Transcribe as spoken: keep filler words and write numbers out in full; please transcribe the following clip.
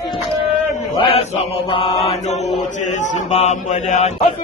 Wezwa ngobani ukuthi iZimbabwe.